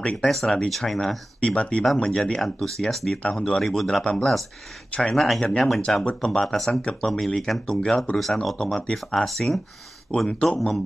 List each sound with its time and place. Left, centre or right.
0.0 s speech: centre
0.3 s speech: centre
1.4 s speech: centre
4.0 s speech: centre
5.1 s speech: centre
6.7 s speech: centre
7.1 s speech: centre